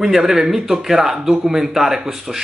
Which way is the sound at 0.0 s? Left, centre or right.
Centre.